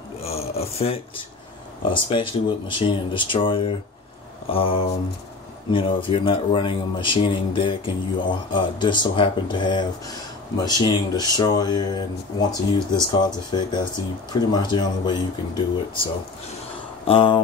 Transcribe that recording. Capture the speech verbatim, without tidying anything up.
uh, effect, especially with Machining Destroyer. Um, you know, if you're not running a machining deck and you uh, just so happen to have Machining Destroyer and want to use this card's effect, that's the pretty much the only way you can do it. So, um.